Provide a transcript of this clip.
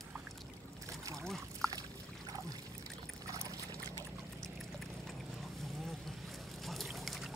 Trời ơi.